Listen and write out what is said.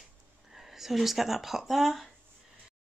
So I'll just get that pot there.